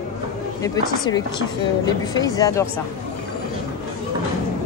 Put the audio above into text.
Les petits, c'est le kiff. Les buffets, ils adorent ça.